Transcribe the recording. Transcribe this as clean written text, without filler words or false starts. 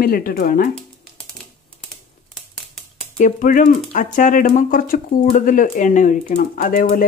ഇട്ടിട്ട് വേണേ. എപ്പോഴും അച്ചാറിടുമ്പം കുറച്ച് കൂടുതൽ എണ്ണ ഒഴിക്കണം. അതേപോലെ.